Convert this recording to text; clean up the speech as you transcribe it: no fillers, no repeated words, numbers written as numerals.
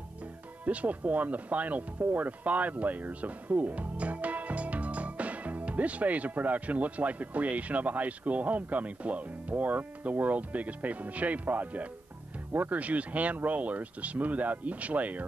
This will form the final 4 to 5 layers of ppooll. This phase of production looks like the creation of a high school homecoming float, or the world's biggest papier-mâché project. Workers use hand rollers to smooth out each layer.